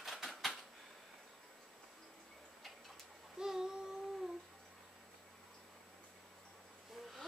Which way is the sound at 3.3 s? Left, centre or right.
Centre.